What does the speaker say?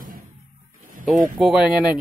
Tuku kaya ngene.